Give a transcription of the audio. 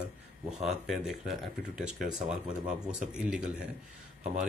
वो हाथ पैर देखना, एप्टीट्यूड टेस्ट कर सवाल का जवाब, वो सब इलीगल है। हमारे।